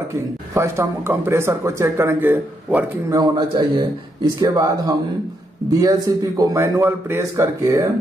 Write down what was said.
Working. First हम compressor को check करेंगे, वर्किंग में होना चाहिए। इसके बाद हम BLCP को मैनुअल प्रेस करके।